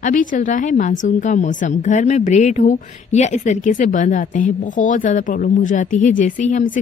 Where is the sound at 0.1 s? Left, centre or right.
Left.